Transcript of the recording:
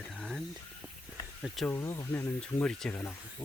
이쪽으로 보면은 중머리재가 나오고.